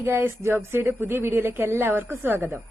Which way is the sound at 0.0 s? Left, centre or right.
Right.